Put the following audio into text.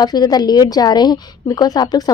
काफ़ी ज़्यादा लेट जा रहे हैं, because आप लोग।